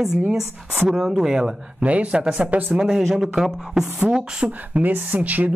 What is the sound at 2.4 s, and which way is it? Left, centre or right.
Speech, right.